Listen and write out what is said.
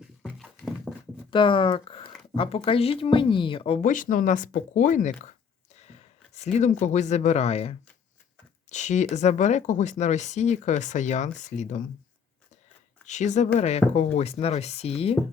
Так, а покажіть мені, обычно у нас покойник слідом когось забирає. Чи забере когось на Росії Кеосаян слідом? Чи забере когось на Росії?